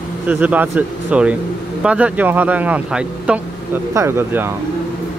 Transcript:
48次408次，电话花东台东的太鲁阁这样。